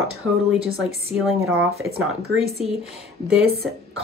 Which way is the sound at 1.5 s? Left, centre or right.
Right.